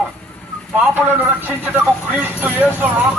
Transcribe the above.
పాపులను రక్షించుటకు క్రీస్తు యేసు.